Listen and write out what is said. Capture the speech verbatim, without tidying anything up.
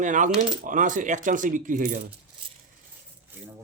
আসবেন, অনায়াসে এক চান্সেই বিক্রি হয়ে যাবে।